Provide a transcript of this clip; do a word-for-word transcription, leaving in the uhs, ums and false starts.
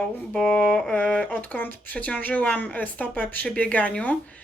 Bo e, odkąd przeciążyłam stopę przy bieganiu,